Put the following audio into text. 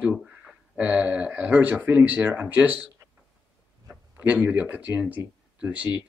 To hurt your feelings here. I'm just giving you the opportunity to see.